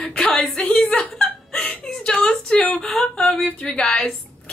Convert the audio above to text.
Guys, he's jealous too. We have three guys.